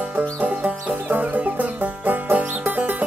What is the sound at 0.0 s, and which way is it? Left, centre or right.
Music, right.